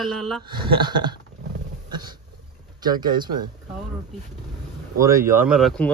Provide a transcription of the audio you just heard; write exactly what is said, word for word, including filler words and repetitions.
लाला। क्या क्या है इसमें? खाओ रोटी। अरे यार मैं रखूंगा।